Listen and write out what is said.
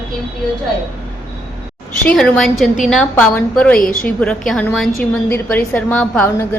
Camp યોજાયો. શ્રી હનુમાન જયંતિના પાવન પર્વએ શ્રી ભુરખિયા હનુમાનજી મંદિર પરિસરમાં ભાવનગર.